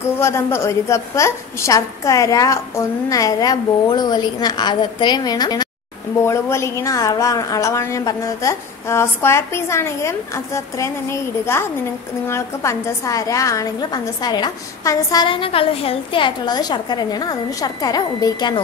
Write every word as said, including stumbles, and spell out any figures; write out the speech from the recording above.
ഗോതമ്പ് ഒരു കപ്പ്, ശർക്കര ഒന്നര ബോൾ പോലെ ഇരിക്കുന്ന അതത്രയും വേണം. ബോൾ പോലെ ഇരിക്കുന്ന അളവാണ് അളവാണ് ഞാൻ പറഞ്ഞത്. സ്ക്വയർ പീസ് ആണെങ്കിലും അത് അത്രയും തന്നെ ഇടുക. നിനക്ക് നിങ്ങൾക്ക് പഞ്ചസാര ആണെങ്കിൽ പഞ്ചസാര ഇടാം. പഞ്ചസാരേനേക്കാളും ഹെൽത്തി ആയിട്ടുള്ളത് ശർക്കര തന്നെയാണ്. അതുകൊണ്ട് ശർക്കര ഉപയോഗിക്കാൻ നോക്കുക.